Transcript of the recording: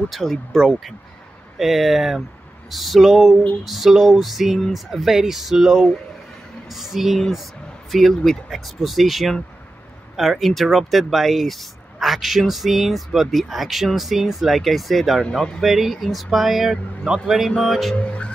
Totally broken. Slow, slow scenes, very slow scenes filled with exposition are interrupted by action scenes, but the action scenes, like I said, are not very inspired, not very much.